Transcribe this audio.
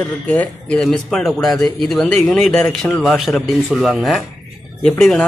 இருக்குது, இதை மிஸ் பண்ணிடக்கூடாது. இது வந்து யூனிடைரக்ஷனல் வாஷர் அப்படின்னு சொல்லுவாங்க. எப்படி வேணாலும்.